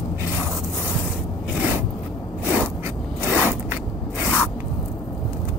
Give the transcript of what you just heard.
(no speech)